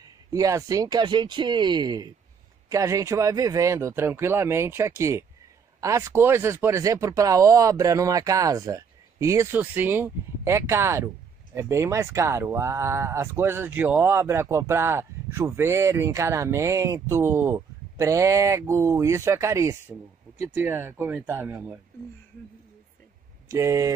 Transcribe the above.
E assim que a gente vai vivendo tranquilamente aqui. As coisas, por exemplo, para obra numa casa, isso sim é caro, é bem mais caro. As coisas de obra, comprar chuveiro, encanamento, prego, isso é caríssimo. O que tu ia comentar, meu amor? Que